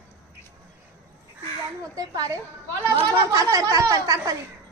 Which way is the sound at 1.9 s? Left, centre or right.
Right.